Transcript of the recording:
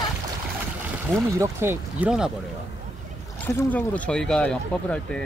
몸이 이렇게 일어나 버려요. 최종적으로 저희가 영법을 할 때.